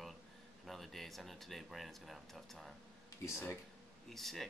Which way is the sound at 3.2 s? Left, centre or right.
Left.